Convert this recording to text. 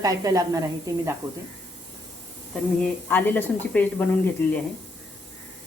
काय काय लागणार आहे ते मी दाखवते. तर मी हे आले लसूणची पेस्ट बनवून घेतलेली आहे.